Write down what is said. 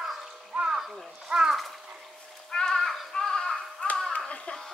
Nee.